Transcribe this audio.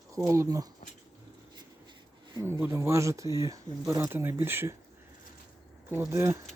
Холодно. Будемо важити і відбирати найбільші плоди.